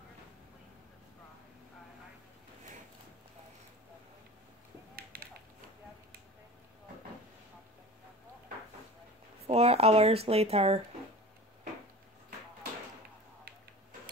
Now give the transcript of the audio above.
4 hours later.